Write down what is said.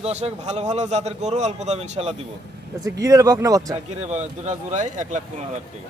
দর্শক ভালো ভালো জাতের গরু অল্প দাম ইনশাল্লাহ দিব। আচ্ছা, গিরের বকনা বাচ্চা। গিরে দুটা জোড়াই 1,15,000 টাকা।